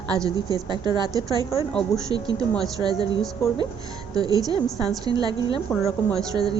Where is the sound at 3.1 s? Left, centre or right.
Centre.